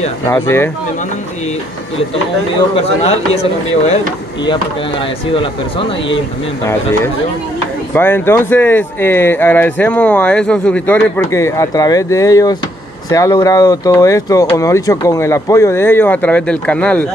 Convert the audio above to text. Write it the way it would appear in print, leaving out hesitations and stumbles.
Así es. Me mandan y le tomo un video personal y ese lo envío a él y ya porque han agradecido a la persona y ellos también. Así es. Va, entonces agradecemos a esos suscriptores porque a través de ellos se ha logrado todo esto, o mejor dicho, con el apoyo de ellos a través del canal.